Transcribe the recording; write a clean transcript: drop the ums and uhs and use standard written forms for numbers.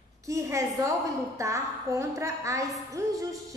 Que resolve lutar contra as injustiças.